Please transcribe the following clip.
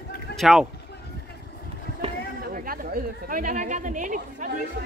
Tchau. Vai dar largada nele.